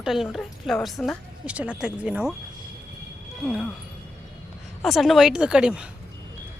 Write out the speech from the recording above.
Total ನೋಡ್ರಿ, ಫ್ಲವರ್ಸನ್ನ ಇಷ್ಟೆಲ್ಲ ತೆಗೆದ್ವಿ ನಾವು. ಆ ಸಣ್ಣ ವೈಟ್ದು ಕಡಿಮೆ.